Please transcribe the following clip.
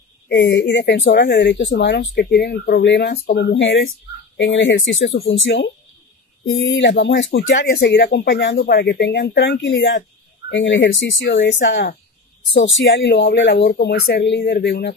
Y defensoras de derechos humanos que tienen problemas como mujeres en el ejercicio de su función, y las vamos a escuchar y a seguir acompañando para que tengan tranquilidad en el ejercicio de esa social y loable labor como es ser líder de una.